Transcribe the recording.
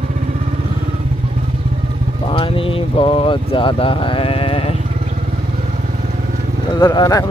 पानी बहुत ज़्यादा है, नज़र आ रहा है।